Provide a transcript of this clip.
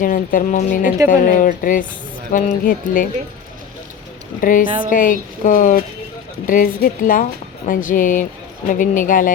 त्याच्यानंतर मग मी नंतर ड्रेस पण घेतले. ड्रेस काय, एक ड्रेस घेतला, म्हणजे नवीन निघाला.